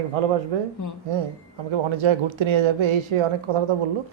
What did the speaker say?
ভালোবাসবে, হ্যাঁ, আমাকে অনেক জায়গায় ঘুরতে নিয়ে যাবে, এই সে অনেক কথা কথা বললো।